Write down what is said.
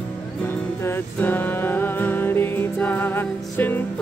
ตั้งแต่เธอได้จากฉัน